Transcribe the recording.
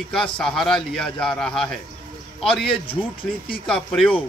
का सहारा लिया जा रहा है और ये झूठ नीति का प्रयोग।